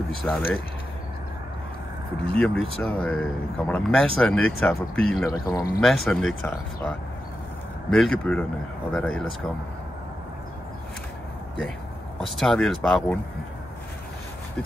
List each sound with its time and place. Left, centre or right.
0.2 s speech: centre
2.3 s speech: centre
5.2 s speech: centre
5.8 s speech: centre
7.9 s speech: centre
12.2 s speech: centre